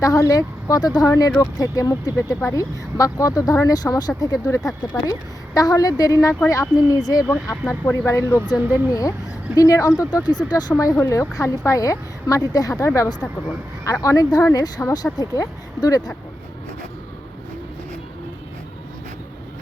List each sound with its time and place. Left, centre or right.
0.0 s speech: left
7.9 s speech: left